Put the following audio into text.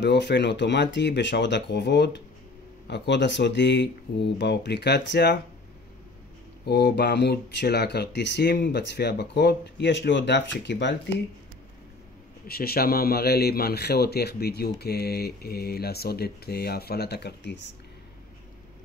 באופן אוטומטי בשעות הקרובות. הקוד הסודי הוא באפליקציה או בעמוד של הכרטיסים בצפייה בקוד. יש לי עוד דף שקיבלתי, ששם מראה לי, מנחה אותי איך בדיוק לעשות את הפעלת הכרטיס.